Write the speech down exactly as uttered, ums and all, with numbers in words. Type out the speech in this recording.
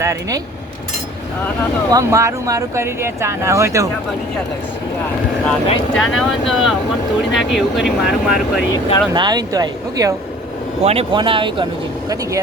તારી નહીં આમ મારું મારું કરી દે, ચા ના હોય તો. ચા ના હોય તો આમ તોડી નાખી એવું કરી, મારું મારું કરી. એક દાડો ના આવી ને તો આવી. શું કેવું, ફોને ફોન આવી કનુજી કદી ઘેર.